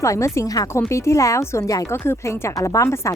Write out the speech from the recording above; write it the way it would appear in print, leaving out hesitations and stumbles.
ปล่อยเมื่อสิงหาคมปีที่แล้ว ส่วนใหญ่ก็คือเพลงจากอัลบั้มภาษา